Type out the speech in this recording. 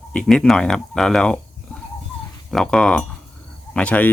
อีกนิดหน่อยนะครับ แล้ว เราก็ มาใช้